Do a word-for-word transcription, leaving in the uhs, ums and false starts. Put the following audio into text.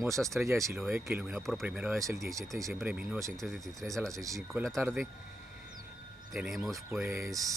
Hermosa estrella de Siloé que iluminó por primera vez el diecisiete de diciembre de mil novecientos treinta y tres a las seis y cinco de la tarde. Tenemos pues